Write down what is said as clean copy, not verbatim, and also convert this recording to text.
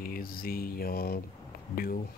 Ziyong Liu.